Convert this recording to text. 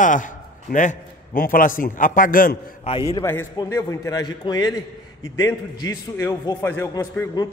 né? Vamos falar assim, apagando. Aí ele vai responder, eu vou interagir com ele e dentro disso eu vou fazer algumas perguntas.